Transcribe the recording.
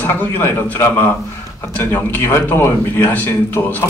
사극이나 이런 드라마 같은 연기 활동을 미리 하신 또.